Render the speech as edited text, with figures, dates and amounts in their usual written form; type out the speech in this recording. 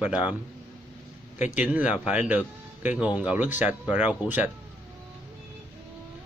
Và đạm. Cái chính là phải được cái nguồn gạo lứt sạch và rau củ sạch.